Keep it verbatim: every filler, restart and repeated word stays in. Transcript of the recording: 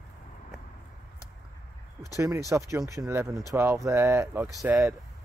We're two minutes off junction eleven and twelve there. Like I said,